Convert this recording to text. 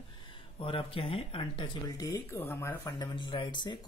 और अब क्या है, अनटचेबिलिटी एक हमारा फंडामेंटल राइट्स है।